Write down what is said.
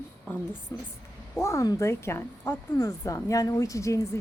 Andasınız. O andayken aklınızdan, yani o içeceğinizi